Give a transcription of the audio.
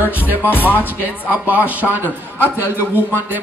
Church them a march against abortion. I tell the woman them.